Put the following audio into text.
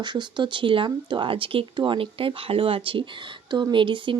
অসুস্থ ছিলাম, তো আজকে একটু অনেকটাই ভালো আছি। তো মেডিসিন।